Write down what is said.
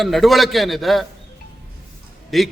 ನಡವಳಿಕೆ ಏನಿದೆ, ಡಿ.